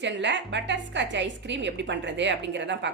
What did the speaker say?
கிச்சனில் butterscotch ice cream எப்படி பண்ணுறது அப்படிங்கிறதான் பார்க்க.